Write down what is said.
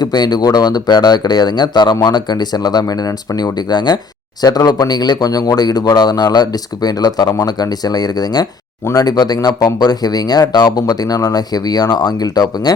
Paint கூட வந்து பேடாக கிடையாதுங்க. தரமான கண்டிஷனில் தான் மெயின்டெனன்ஸ் பண்ணி ஓட்டிக்கிறாங்க. செட்ரல் பணிகளே கொஞ்சம் கூட ஈடுபடாதனால டிஸ்க் பெயிண்டில் தரமான கண்டிஷனில் இருக்குதுங்க. முன்னாடி பார்த்தீங்கன்னா பம்பர் ஹெவிங்க. டாப்பும் பார்த்தீங்கன்னா நல்லா ஹெவியான ஆங்கிள் டாப்புங்க.